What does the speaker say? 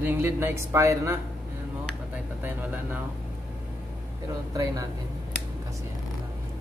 Yung LED na expire na. Ayan mo, patay-patay, wala na oh. Pero try natin kasi ano lang.